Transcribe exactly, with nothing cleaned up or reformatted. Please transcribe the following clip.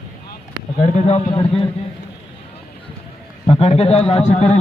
पकड़ के जाओ, पकड़ के, पकड़ के जाओ, लास्ट चक्कर।